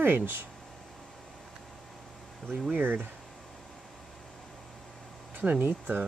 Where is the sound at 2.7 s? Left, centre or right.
Right.